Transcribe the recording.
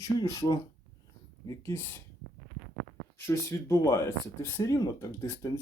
Чую, що якісь щось відбувається. Ти все рівно так дистанційно.